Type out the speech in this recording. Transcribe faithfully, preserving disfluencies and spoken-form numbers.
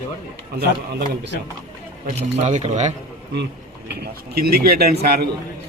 అందరు అందరు కనిపిస్తాం. అది ఇక్కడ. కిందికి పెట్టండి సార్.